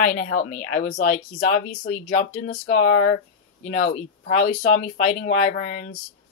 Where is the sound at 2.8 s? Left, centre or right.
Left.